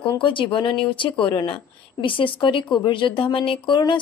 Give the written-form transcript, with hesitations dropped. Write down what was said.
ଲୋକଙ୍କ ଜୀବନ ନେଉଛି କରୋନା। ବିଶେଷ କରି କୋଭିଡ ଯୋଦ୍ଧାମାନେ କରୋନା।